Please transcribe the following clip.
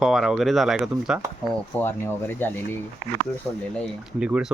फवारा वगैरे झाला आहे का तुमचा? हो, फवारणी वगैरे झालेली, लिक्विड सोडलेलं आहे. लिक्विड.